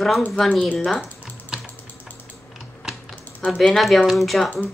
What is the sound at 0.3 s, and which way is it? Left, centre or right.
Speech, centre.